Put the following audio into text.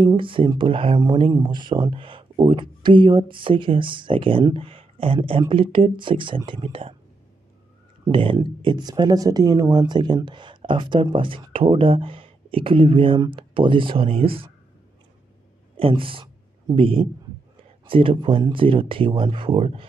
Simple harmonic motion with period 6 seconds and amplitude 6 cm. Then its velocity in 1 second after passing through the equilibrium position is B 0.0314.